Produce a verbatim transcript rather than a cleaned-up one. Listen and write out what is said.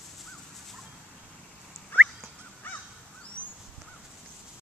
(no speech)